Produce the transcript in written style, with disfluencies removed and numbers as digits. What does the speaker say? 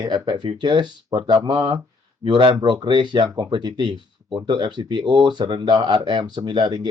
Apex Futures. Pertama, yuran brokerage yang kompetitif. Untuk FCPO serendah RM9.